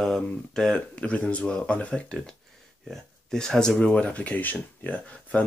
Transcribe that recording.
Their rhythms were unaffected. Yeah, this has a real world application. Yeah.